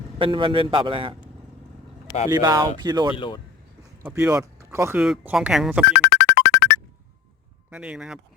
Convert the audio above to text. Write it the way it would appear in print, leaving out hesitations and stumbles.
มันเป็นปรับอะไรฮะ ปรับ Rebound preload Preload Preload ก็คือความแข็งของสปริง นั่นเองนะครับ